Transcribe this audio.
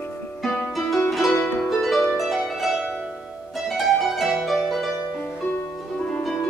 (no speech)